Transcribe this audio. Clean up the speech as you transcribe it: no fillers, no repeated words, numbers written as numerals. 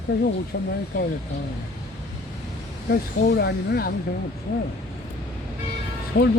그래서 5천만 원이 떨어졌다. 그러니까 서울 아니면 아무 소용없어. 서울도.